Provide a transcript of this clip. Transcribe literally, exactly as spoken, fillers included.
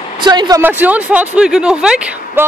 Zur Information, Fahrt früh genug weg.